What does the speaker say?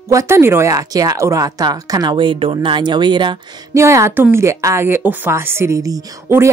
Ngwatanĩro yake ya ũrata kana wendo na Nyawĩra nĩyo yatũmire age ũbacĩrĩri ũrĩa.